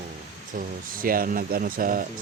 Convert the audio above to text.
So siya nag-ano sa.